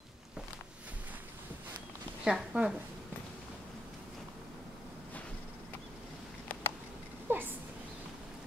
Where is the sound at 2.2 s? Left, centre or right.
Centre.